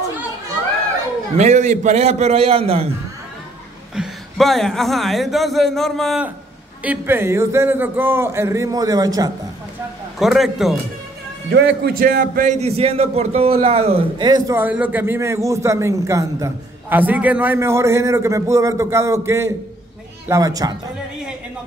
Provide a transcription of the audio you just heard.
Medio dispareja, pero ahí andan. Vaya, ajá, entonces Norma y Pey, usted le tocó el ritmo de bachata. Correcto. Yo escuché a Pey diciendo por todos lados, esto es lo que a mí me gusta, me encanta. Así que no hay mejor género que me pudo haber tocado que la bachata. Yo le dije, en